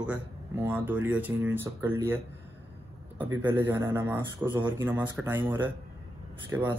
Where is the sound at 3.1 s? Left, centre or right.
Centre.